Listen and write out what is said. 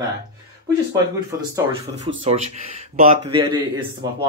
That, which is quite good for the storage, for the food storage. But the idea is about